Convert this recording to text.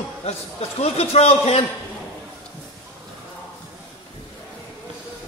That's good control, Ken.